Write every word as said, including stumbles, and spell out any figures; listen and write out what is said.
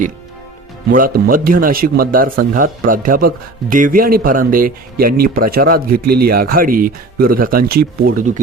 मुळात मध्य नाशिक मतदारसंघात प्राध्यापक देवयानी फरांदे यांनी प्रचारात घेतलेली आघाडी विरोधकांची पोटदुखी.